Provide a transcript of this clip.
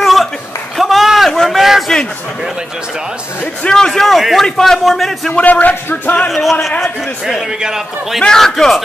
Come on, we're Americans. Apparently just us. It's 0-0, 45 more minutes and whatever extra time they want to add to this thing. Apparently we got off the plane. America!